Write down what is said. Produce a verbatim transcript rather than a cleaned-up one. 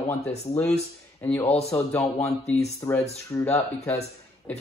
Want this loose, and you also don't want these threads screwed up, because if